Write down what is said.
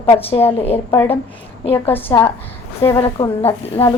పరిచయాలు ఏర్పడడం, మీ యొక్క సేవలకు.